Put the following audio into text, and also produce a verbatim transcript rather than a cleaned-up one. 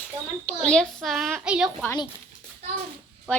เดี๋ยวมันเปิด เลี้ยวซ้ายเอ้ยเลี้ยวขวานี่ ต้อง